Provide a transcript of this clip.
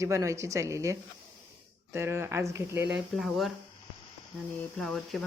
बनवायची चाललेली आहे. तर आज घेतलेलं आहे फ्लावर आणि फ्लावरची.